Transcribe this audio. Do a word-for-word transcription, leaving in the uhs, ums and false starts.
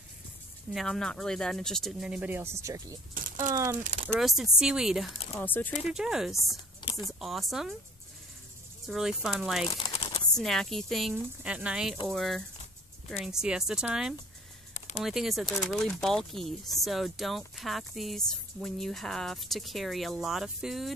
Now I'm not really that interested in anybody else's jerky. Um, roasted seaweed, also Trader Joe's. This is awesome. It's a really fun, like, snacky thing at night or during siesta time. Only thing is that they're really bulky, so don't pack these when you have to carry a lot of food.